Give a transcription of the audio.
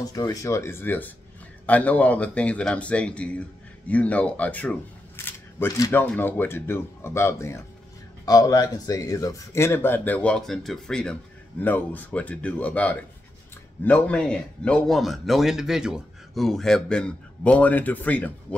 Story short is this. I know all the things that I'm saying to you, you know are true, but you don't know what to do about them. All I can say is if anybody that walks into freedom knows what to do about it. No man, no woman, no individual who have been born into freedom.